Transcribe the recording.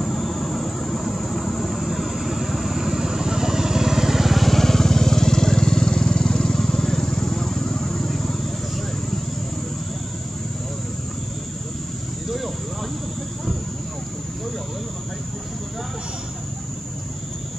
(no speech)